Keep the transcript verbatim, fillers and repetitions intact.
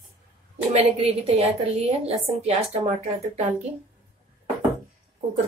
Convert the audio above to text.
ये मैंने ग्रेवी तैयार कर ली है, लहसुन प्याज टमाटर अदरक डाल के। कुकर।